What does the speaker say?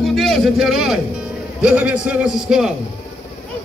Com Deus, Niterói. Deus abençoe a nossa escola.